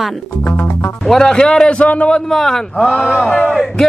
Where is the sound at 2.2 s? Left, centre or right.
Centre.